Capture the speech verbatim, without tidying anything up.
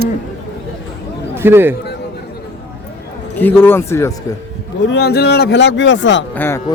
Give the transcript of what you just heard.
কিরে, কি গরু আনছিস আজকে? গরু আনছিলাম একটা ফেলাক বাচ্চা। হ্যাঁ।